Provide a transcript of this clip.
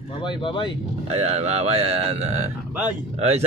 Bye-bye, bye-bye. Ayan, bye-bye, ayan. Bye. Ay,